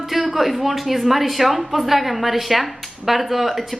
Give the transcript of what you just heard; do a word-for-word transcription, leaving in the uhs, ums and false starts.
Tylko i wyłącznie z Marysią. Pozdrawiam Marysię. Bardzo Cię